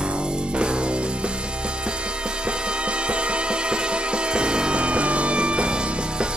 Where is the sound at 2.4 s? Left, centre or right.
Right.